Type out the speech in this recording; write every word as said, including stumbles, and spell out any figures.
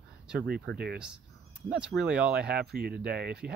to reproduce. And that's really all I have for you today. If you